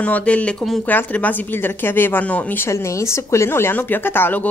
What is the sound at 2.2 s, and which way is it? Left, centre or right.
Speech, left.